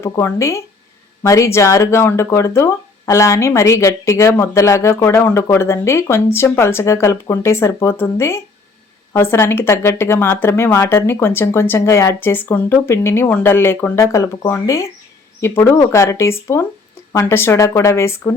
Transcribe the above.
కలుపుకోండి. మరీ జారుగా ఉండకూడదు, అలా అని మరీ గట్టిగా ముద్దలాగా కూడా ఉండకూడదండి. కొంచెం పలచగా కలుపుకుంటే సరిపోతుంది. అవసరానికి తగ్గట్టుగా మాత్రమే వాటర్ని కొంచెం కొంచెంగా యాడ్ చేసుకుంటూ పిండిని ఉండలు లేకుండా కలుపుకోండి. ఇప్పుడు ఒక అర టీ స్పూన్ వంట సోడా కూడా వేసుకుని.